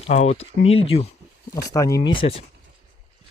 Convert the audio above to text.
А от мільдю останній місяць.